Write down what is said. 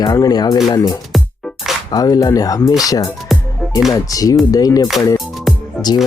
આંગણે આવેલાને હંમેશા એના જીવ દઈને પણ જીવન.